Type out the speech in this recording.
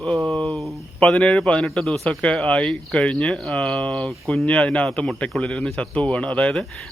17-18 ദിവസമൊക്കെ ആയി കഴിഞ്ഞ് കുഞ്ഞ് അതിനകത്ത് മുട്ടയ്ക്കുള്ളിലിരുന്ന് ചത്തുപോവാണ്. അതായത്